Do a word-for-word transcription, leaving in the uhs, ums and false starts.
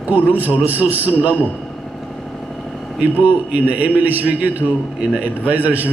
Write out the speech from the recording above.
Kulum solo sim lamo. Ipu in M L A shiviki thu in advisor.